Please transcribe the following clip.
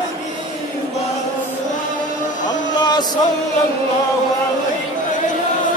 الله صلى الله عليه.